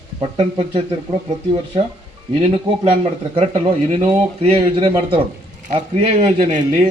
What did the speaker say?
ಪಟ್ಟಣ ಪಂಚಾಯತಿಯವರು ಕೂಡ ಪ್ರತಿ ವರ್ಷ ಏನೇನಕ್ಕೋ ಪ್ಲ್ಯಾನ್ ಮಾಡ್ತಾರೆ, ಕರೆಕ್ಟ್ ಅಲ್ವಾ? ಏನೇನೋ ಕ್ರಿಯಾ ಯೋಜನೆ ಮಾಡ್ತಾರೆ ಅವರು. ಆ ಕ್ರಿಯಾ ಯೋಜನೆಯಲ್ಲಿ.